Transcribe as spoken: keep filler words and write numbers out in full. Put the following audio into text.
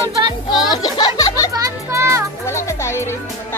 Kulbaan ko! Kulbaan ko! Wala ka tayo rin.